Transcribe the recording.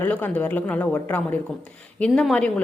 விரலுக்கும் அந்த விரலுக்கும் நல்லா ஒட்டுற மாதிரி இருக்கும். இந்த மாதிரி உங்களுக்கு.